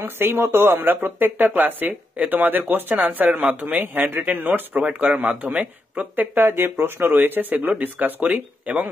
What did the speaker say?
সেই মতো আমরা প্রত্যেকটা ক্লাসে তোমাদের কোশ্চেন আনসারের মাধ্যমে, hand written notes provide করার মাধ্যমে প্রত্যেকটা যে প্রশ্ন রয়েছে সেগুলো ডিসকাস করি এবং